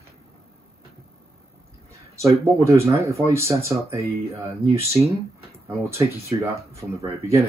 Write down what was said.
So what we'll do is now, if I set up a new scene, and we'll take you through that from the very beginning.